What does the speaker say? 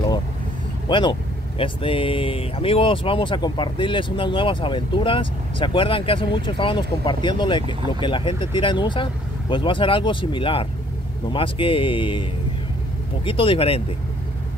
Bueno, amigos, vamos a compartirles unas nuevas aventuras. ¿Se acuerdan que hace mucho estábamos compartiendo lo que la gente tira en USA? Pues va a ser algo similar, nomás que poquito diferente.